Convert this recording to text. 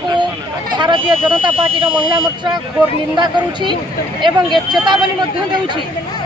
ଭାରତୀୟ ଜନତା ପାର୍ଟିର ମହିଳା ମୋର୍ଚ୍ଚା ଘୋର ନିନ୍ଦା କରୁଛି ଏବଂ ଏ ଚେତାବନୀ ମଧ୍ୟ ଦେଉଛି।